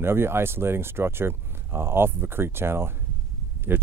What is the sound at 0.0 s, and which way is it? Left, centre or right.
Speech, right.